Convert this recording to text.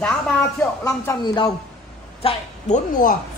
Giá 3.500.000 đồng, chạy 4 mùa.